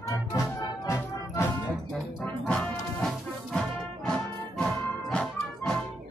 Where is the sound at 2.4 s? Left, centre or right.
Centre.